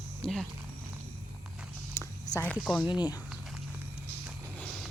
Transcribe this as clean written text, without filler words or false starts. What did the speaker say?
นี่ค่ะ ทรายที่กองอยู่นี่